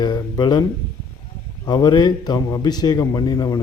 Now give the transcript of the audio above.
பெலன். அவரே தாம் அபிஷேகம் பண்ணினவனுக்கு.